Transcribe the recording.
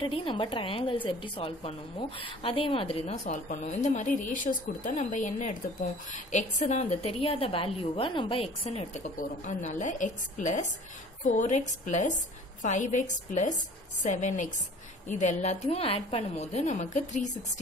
Already நம்ம triangles எப்படி solve பண்ணுவோமோ அதே மாதிரி தான் சால்வ் பண்ணுவோம். இந்த மாதிரி ரேஷியோஸ் கொடுத்தா நம்ம என்ன எடுத்துப்போம்? எக்ஸ் தான். அந்த தெரியாத வேல்யூவை நம்ம எக்ஸ்ன்னு எடுத்துக்க போகிறோம். அதனால x plus 4x plus 5x plus 7x இது எல்லாத்தையும் ஆட் பண்ணும்போது நமக்கு 360.